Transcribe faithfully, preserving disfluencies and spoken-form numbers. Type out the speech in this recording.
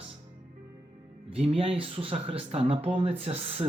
В ім'я Ісуса Христа наповниться силою.